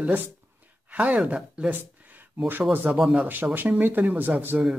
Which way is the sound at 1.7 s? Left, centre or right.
Right.